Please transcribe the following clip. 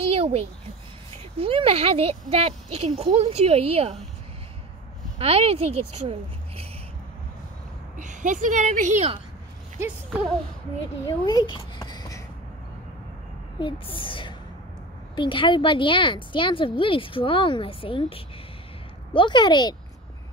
Earwig. Rumor has it that it can crawl into your ear. I don't think it's true. Let's look at over here. This is a weird earwig. It's been carried by the ants. The ants are really strong, I think. Look at it.